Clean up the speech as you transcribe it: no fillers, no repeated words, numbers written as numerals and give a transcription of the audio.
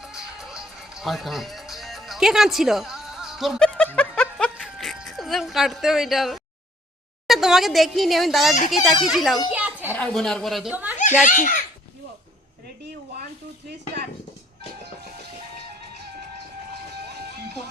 কে কাঁদছিল? কাটতে হবে এটা। তোমাকে দেখিনি, আমি দাদার দিকেই তাকিয়েছিলাম। আর বোন, আর করাই তো। যাচ্ছি। Ready, 1 2 3 start.